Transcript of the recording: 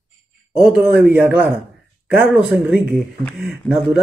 Otro de Villa Clara, Carlos Enrique, natural.